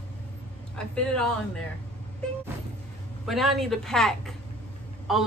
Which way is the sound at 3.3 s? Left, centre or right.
Centre.